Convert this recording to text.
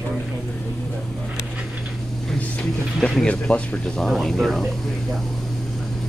Definitely get a plus for design, you know.